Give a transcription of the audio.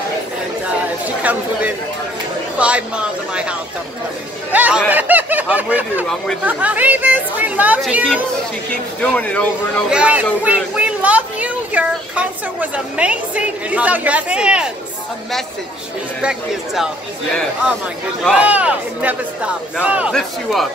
And if she comes within 5 miles of my house, I'm coming. Yeah, I'm with you. I'm with you. Mavis, we love you. She keeps doing it over and over. Yes. It's so good. We love you. Your concert was amazing. These And her are your fans. A message. Respect yourself. Yeah. Oh my goodness. Oh. It never stops. No, it lifts you up.